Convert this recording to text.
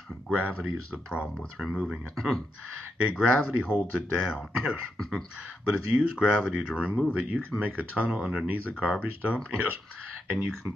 Gravity is the problem with removing it. Gravity holds it down. Yes. But if you use gravity to remove it, you can make a tunnel underneath a garbage dump. Yes. And you can